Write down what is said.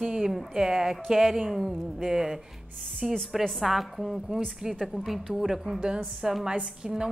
Que querem se expressar com escrita, com pintura, com dança, mas que não